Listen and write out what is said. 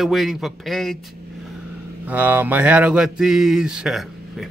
Waiting for paint. I had to let these.